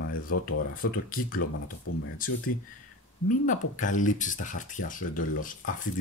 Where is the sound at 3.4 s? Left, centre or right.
Left.